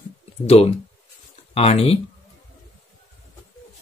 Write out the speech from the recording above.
2 आणि.